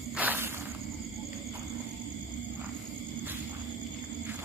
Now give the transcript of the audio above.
(no speech)